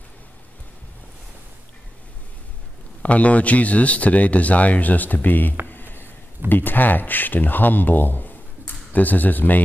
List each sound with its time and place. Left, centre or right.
3.0 s speech: left
5.7 s a sound: left
6.5 s speech: left